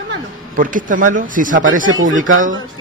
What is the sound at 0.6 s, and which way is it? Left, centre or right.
Speech, right.